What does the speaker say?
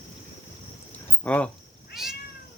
Oh.